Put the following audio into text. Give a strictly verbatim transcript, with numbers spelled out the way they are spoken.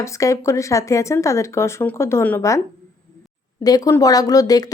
Subscribe করে সাথে আছেন তাদেরকে অসংখ্য ধন্যবাদ। দেখুন বড়াগুলো দেখতে।